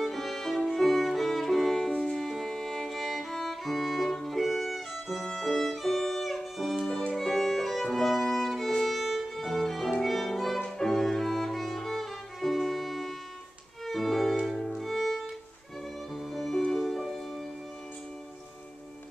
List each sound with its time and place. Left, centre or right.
0.0 s music: centre
5.2 s violin: centre
6.9 s music: centre
7.2 s violin: centre
9.9 s music: centre
16.3 s music: centre